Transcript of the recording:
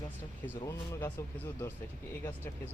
গাছটা খেজুর, অন্য অন্য গাছেও খেজুর ধরছে, ঠিক এই গাছটা খেজুর।